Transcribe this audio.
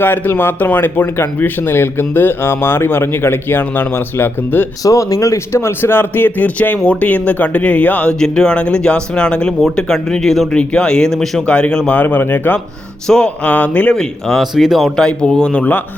കാര്യത്തിൽ മാത്രമാണ് ഇപ്പോഴും കൺഫ്യൂഷൻ നിലനിൽക്കുന്നത്. മാറി മറിഞ്ഞ് കളിക്കുകയാണെന്നാണ് മനസ്സിലാക്കുന്നത്. സോ നിങ്ങളുടെ ഇഷ്ട മത്സരാർത്ഥിയെ തീർച്ചയായും വോട്ട് ചെയ്യുന്നത് കണ്ടിന്യൂ ചെയ്യുക. അത് ജിന്റോ ആണെങ്കിലും ജാസ്മിൻ ആണെങ്കിലും വോട്ട് കണ്ടിന്യൂ ചെയ്തുകൊണ്ടിരിക്കുക. ഏത് നിമിഷവും കാര്യങ്ങൾ മാറി മറിഞ്ഞേക്കാം. സോ നിലവിൽ ശ്രീതു ഔട്ടായി പോകുമെന്നുള്ള